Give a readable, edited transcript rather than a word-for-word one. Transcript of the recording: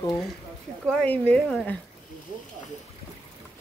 Ficou aí mesmo, é.